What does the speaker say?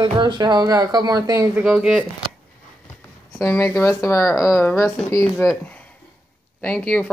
The grocery haul. Got a couple more things to go get so we make the rest of our recipes. But thank you for